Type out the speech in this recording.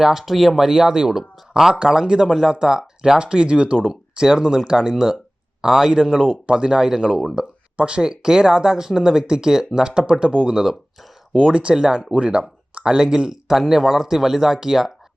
രാഷ്ട്രീയ മര്യാദയോടും ആ കളങ്കിതമല്ലാത്ത രാഷ്ട്രീയ ജീവിതത്തോടും ചേർന്ന് നിൽക്കാൻ ഇന്ന് ആയിരങ്ങളോ പതിനായിരങ്ങളോ ഉണ്ട്. പക്ഷേ കെ രാധാകൃഷ്ണൻ എന്ന വ്യക്തിക്ക് നഷ്ടപ്പെട്ടു പോകുന്നത് ഓടിച്ചെല്ലാൻ ഒരിടം, അല്ലെങ്കിൽ തന്നെ വളർത്തി വലുതാക്കിയ